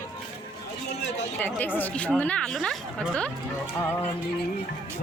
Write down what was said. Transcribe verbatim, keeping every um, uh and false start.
দেখ, দেখছিস কি সুন্দর না আলো না কত। আমি।